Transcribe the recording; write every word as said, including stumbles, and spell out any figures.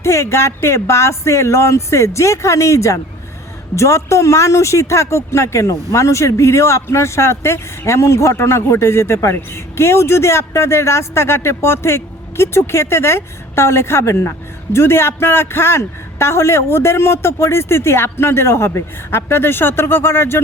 ঘাটে, বাসে, লঞ্চে, যেখানেই যান, যত মানুষই থাকুক না কেন, মানুষের ভিড়েও আপনার সাথে এমন ঘটনা ঘটে যেতে পারে। কেউ যদি আপনাদের রাস্তাঘাটে পথে কিছু খেতে দেয় তাহলে খাবেন না। যদি আপনারা খান তাহলে ওদের মতো পরিস্থিতি আপনাদেরও হবে। আপনাদের সতর্ক করার জন্য।